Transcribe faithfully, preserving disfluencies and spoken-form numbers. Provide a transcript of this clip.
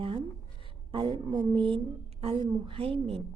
আল মুমিন, আল মুহাইমিন।